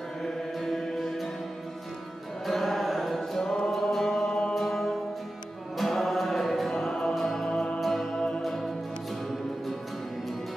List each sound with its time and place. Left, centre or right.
0.2 s mantra: centre
2.4 s mantra: centre
3.8 s music: centre
6.8 s music: centre
7.4 s music: left
7.8 s music: centre
8.1 s music: left
8.4 s music: centre